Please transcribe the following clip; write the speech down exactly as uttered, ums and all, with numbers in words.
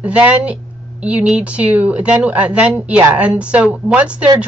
Then you need to, then, uh, then, yeah, and so once they're